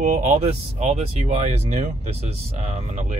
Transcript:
All this UI is new. This is an